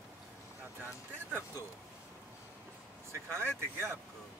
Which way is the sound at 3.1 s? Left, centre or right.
Right.